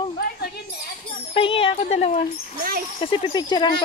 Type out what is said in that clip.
Pahingi ako dalawa. Kasi pipicturean ko.